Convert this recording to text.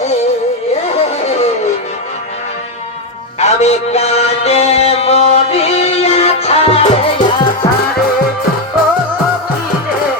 আমি কাঁদে মরিয়া ছাড়ে ছাড়ে ও সখী রে।